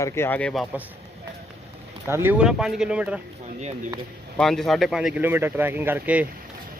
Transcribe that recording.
करके आ गए वापस। कर ली ना 5 किलोमीटर? हाँ जी, हाँ जी वीरे। 5 5.5 किलोमीटर ट्रैकिंग करके।